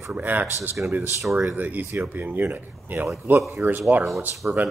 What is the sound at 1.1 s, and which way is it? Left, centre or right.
Speech, right.